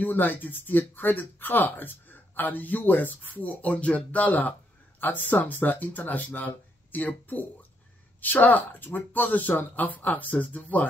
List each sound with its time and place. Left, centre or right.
0.0 s speech: left